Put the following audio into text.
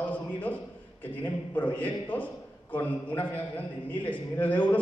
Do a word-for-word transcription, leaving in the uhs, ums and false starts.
Unidos que tienen proyectos con una financiación de miles y miles de euros.